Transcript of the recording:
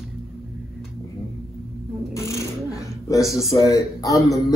Let's just say I'm the